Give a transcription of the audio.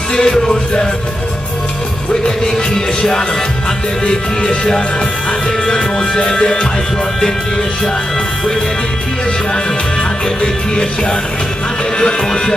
The youth them with dedication and dedication, and then you know say they might run the nation. With dedication and dedication, and then you know say.